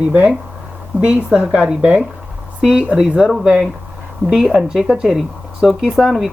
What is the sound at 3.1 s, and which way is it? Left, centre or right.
Speech, centre.